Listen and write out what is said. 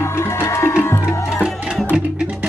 (no speech)